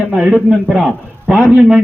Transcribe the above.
ಹಿಡಿದ ನಂತರ ಪಾರ್ಲಿಮೆಂಟ್.